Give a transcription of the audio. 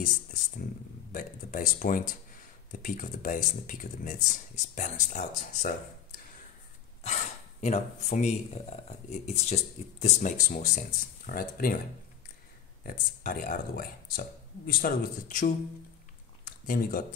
This is the bass point, the peak of the bass and the peak of the mids is balanced out. So, you know, for me, it's just, this makes more sense. All right. But anyway, that's Arya out of the way. So we started with the Chu, then we got